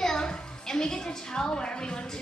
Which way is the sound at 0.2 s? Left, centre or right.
Left.